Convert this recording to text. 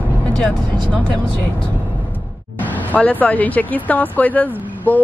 Não adianta, gente, não temos jeito. Olha só, gente, aqui estão as coisas boas.